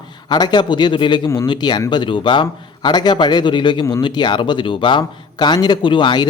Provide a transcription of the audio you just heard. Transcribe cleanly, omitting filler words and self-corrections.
അടയ്ക്ക പുതിയതൊരു കിലോയ്ക്ക് 350 രൂപ. അടയ്ക്ക പഴയതൊരു കിലോയ്ക്ക് 360 രൂപ. കാഞ്ഞിരക്കുരു 1000.